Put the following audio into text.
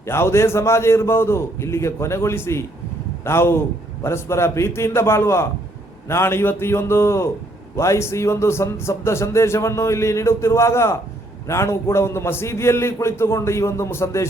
ಯಾವುದೇ ಸಮಾಜ ಇರಬಹುದು, ಇಲ್ಲಿಗೆ ಕೊನೆಗೊಳಿಸಿ ನಾವು ಪರಸ್ಪರ ಪ್ರೀತಿಯಿಂದ ಬಾಳುವ. ನಾನು ಇವತ್ತು ಈ ಒಂದು ವಾಯ್ಸ್, ಈ ಒಂದು ಶಬ್ದ ಸಂದೇಶವನ್ನು ಇಲ್ಲಿ ನೀಡುತ್ತಿರುವಾಗ ನಾನು ಕೂಡ ಒಂದು ಮಸೀದಿಯಲ್ಲಿ ಕುಳಿತುಕೊಂಡು ಈ ಒಂದು ಸಂದೇಶ.